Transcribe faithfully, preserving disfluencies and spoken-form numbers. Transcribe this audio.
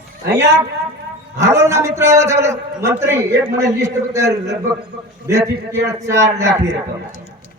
અહીંયા હાલોલના મિત્ર આવ્યા છે, બધા મંત્રી, એક મને લિસ્ટ બતાવ્યું, લગભગ બે થી ત્રણ ચાર લાખની રકમ.